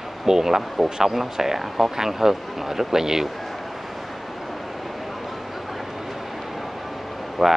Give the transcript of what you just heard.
Buồn lắm, cuộc sống nó sẽ khó khăn hơn rất là nhiều. Và.